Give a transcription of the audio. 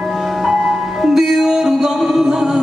Bir yorganla.